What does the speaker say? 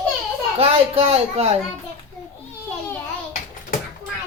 काय काय काय?